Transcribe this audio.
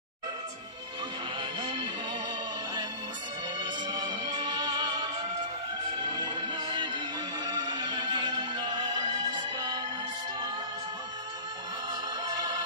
Hjärnan har en sällsam makt, ordnar du din önskan.